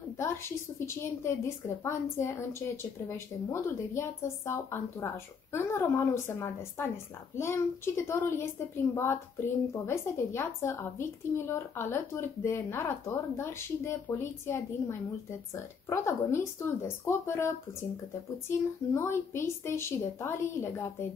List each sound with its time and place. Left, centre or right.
0.2 s a woman's voice: left
18.9 s a woman's voice: left